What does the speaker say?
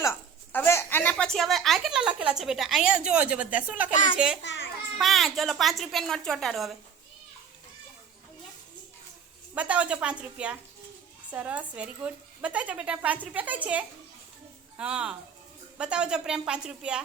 ચલો, હવે આના પછી હવે આ કેટલા લખેલા છે બેટા? અહીંયા જુઓ છો બધા, શું લખેલું છે? 5. ચલો, 5 રૂપિયાની નોટ ચોંટાડો હવે. બતાવો છો 5 રૂપિયા. સરસ, વેરી ગુડ. બતાવજો બેટા, 5 રૂપિયા કઈ છે? હા, બતાવો છો પ્રેમ, 5 રૂપિયા.